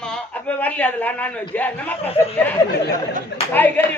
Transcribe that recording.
அப்ப வரலையா அதுல நான்வெஜ்? என்னம்மா பேசுறீங்க? காய்கறி.